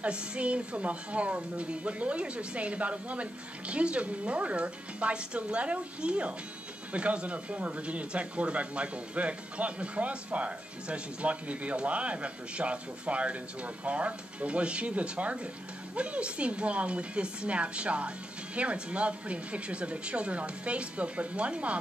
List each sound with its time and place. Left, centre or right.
0.0 s speech: right